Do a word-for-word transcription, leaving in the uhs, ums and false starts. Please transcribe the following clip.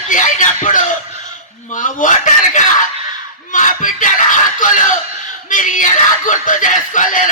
అయినప్పుడు మా ఓటర్గా మా బిడ్డల హక్కులు మీరు ఎలా గుర్తు చేసుకోలేరు?